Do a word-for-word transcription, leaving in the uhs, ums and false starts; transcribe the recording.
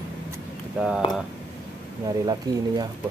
Kita nyari lagi ini ya.